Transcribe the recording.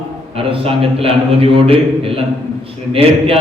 அரசாங்கத்தில் அனுமதியோடு எல்லாம் நேர்த்தியாக.